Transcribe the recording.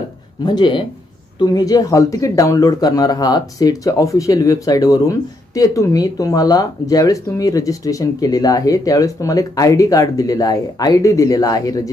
म्हणजे तुम्ही जे hall ticket download करणार आहात सेटच्या ऑफिशियल वेबसाईटवरून, ते तुम्हाला ज्यावेळेस तुम्ही रजिस्ट्रेशन केलेलं आहे त्यावेळेस तुम्हाला एक ID card दिलेला आहे, ID दिलेला आहे.